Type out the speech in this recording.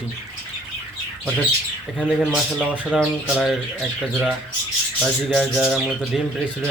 অর্থাৎ এখানে দেখেন মাশাআল্লাহ অসাধারণ কালারের একটা জোড়া বাজিগার, যারা মূলত ডিম পেড়েছিল।